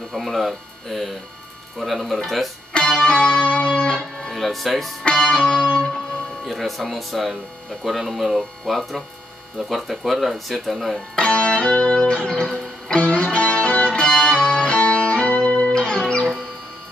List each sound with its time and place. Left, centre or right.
0.1 s speech: centre
2.7 s music: left
4.3 s speech: centre
5.0 s music: centre
5.9 s speech: centre
11.1 s music: left